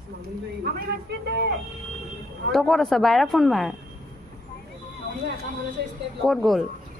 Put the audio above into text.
তই ক'ত আছ? বায়েৰক ফোন মাৰ। ক'ত গ'ল?